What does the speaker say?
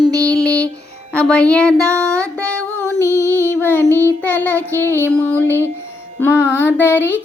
అభయదాతవు నీవని తలచేములే మాదరి.